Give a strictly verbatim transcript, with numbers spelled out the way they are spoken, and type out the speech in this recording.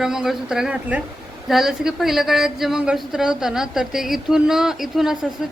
मंगळसूत्र घातलं. झालं असं की पहिल्या काळात जे मंगळसूत्र होतं ना, तर ते इथून इथून असं असं.